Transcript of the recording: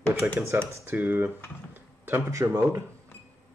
which I can set to temperature mode.